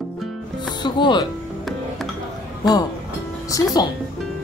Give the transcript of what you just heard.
すごい。わあ、シンソン。